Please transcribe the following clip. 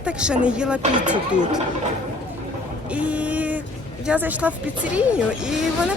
Так ще не їла піцу тут. І я зайшла в піцерію, і вони